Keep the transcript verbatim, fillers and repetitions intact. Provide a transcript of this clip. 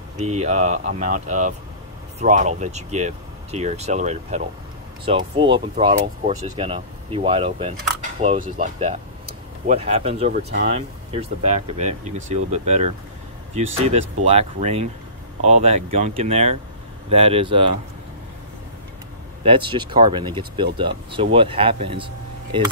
the uh, amount of throttle that you give to your accelerator pedal. So full open throttle, of course, is gonna be wide open, closes like that. What happens over time, here's the back of it, you can see a little bit better. If you see this black ring, all that gunk in there, that is uh, that's just carbon that gets built up. So what happens is